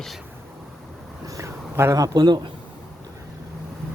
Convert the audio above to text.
Para mapuno.